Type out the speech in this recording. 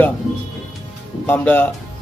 আমরা।